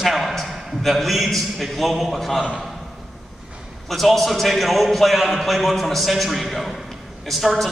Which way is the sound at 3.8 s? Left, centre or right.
Centre.